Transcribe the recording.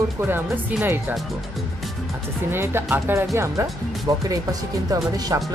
করে আমরা সিনারিটা আঁকবো। আচ্ছা, সিনারিটা আঁকার আগে আমরা বকের এই পাশে কিন্তু আমাদের শাপলা।